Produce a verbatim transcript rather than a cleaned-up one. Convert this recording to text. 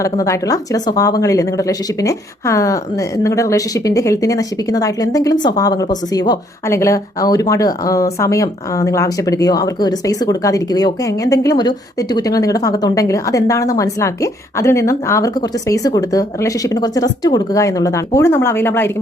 നടക്കുന്നതായിട്ടുള്ള ചില സ്വഭാവങ്ങളിൽ നിങ്ങളുടെ റിലേഷൻഷിപ്പിനെ നിങ്ങളുടെ റിലേഷൻഷിപ്പിന്റെ ഹെൽത്തിനെ നശിപ്പിക്കുന്നതായിട്ടുള്ള എന്തെങ്കിലും സ്വഭാവങ്ങൾ പൊസസീവോ അല്ലെങ്കിൽ ആ, ഒരുപാട് ആ, സമയം ആ, നിങ്ങൾ ആവശ്യപ്പെടുകയോ അവർക്ക് ഒരു സ്പേസ് കൊടുക്കാതിരിക്കുകയോ ഒക്കെ എന്തെങ്കിലും ഒരു തെറ്റുകുറ്റങ്ങൾ നിങ്ങളുടെ ഭാഗത്തുണ്ടെങ്കിൽ അതെന്താണെന്ന് മനസ്സിലാക്കി അതിൽ നിന്നും അവർക്ക് കുറച്ച് സ്പേസ് കൊടുത്ത് റിലേഷൻഷിപ്പിന് കുറച്ച് റെസ്റ്റ് കൊടുക്കുക എന്നുള്ളതാണ്. എപ്പോഴും നമ്മൾ അവൈലബിൾ ആയിരിക്കും.